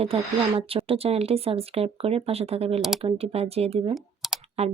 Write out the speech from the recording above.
থাকলে আমার ছোট্ট চ্যানেলটি সাবস্ক্রাইব করে পাশে থাকা বেল আইকনটি বাজিয়ে দিবেন। আর